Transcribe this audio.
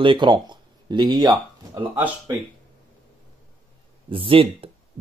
L'écran اللي هي ال HP. Z.